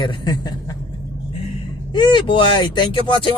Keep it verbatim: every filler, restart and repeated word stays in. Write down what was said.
Eh, buhay. Thank you for watching.